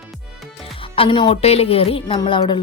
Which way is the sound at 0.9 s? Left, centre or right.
Centre.